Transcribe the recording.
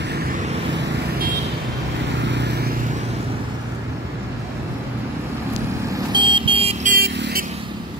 (no speech)